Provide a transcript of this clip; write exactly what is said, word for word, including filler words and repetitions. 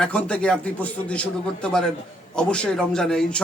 এখন থেকে আপনি প্রস্তুতি শুরু করতে পারেন। অবশ্যই রমজানে।